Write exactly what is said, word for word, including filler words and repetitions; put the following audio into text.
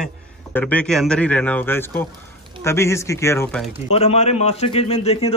Derby के अंदर ही रहना होगा इसको, तभी ही इसकी केयर हो पाएगी। और हमारे मास्टर केज में देखें।